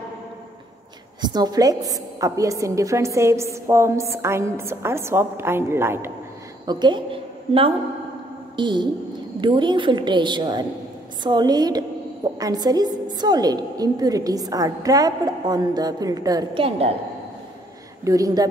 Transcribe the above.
Snowflakes appears in different shapes, forms and are soft and light. Okay. Now E, during filtration, solid, answer is solid impurities are trapped on the filter candle. During the